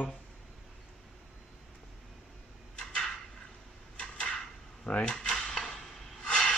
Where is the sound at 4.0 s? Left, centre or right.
Left.